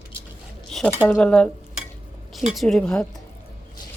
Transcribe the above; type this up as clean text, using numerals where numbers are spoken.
সকালবেলার খিচুড়ি ভাত।